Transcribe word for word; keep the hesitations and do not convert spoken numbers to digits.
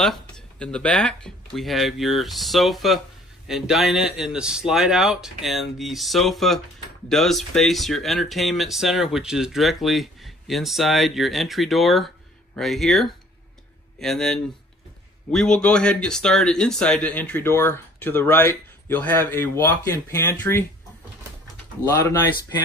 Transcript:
Left in the back, we have your sofa and dinette in the slide out, and the sofa does face your entertainment center, which is directly inside your entry door right here. And then we will go ahead and get started inside the entry door. To the right, you'll have a walk-in pantry. A lot of nice pantry.